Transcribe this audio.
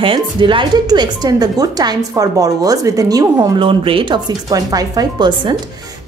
Hence, delighted to extend the good times for borrowers with a new home loan rate of 6.55%.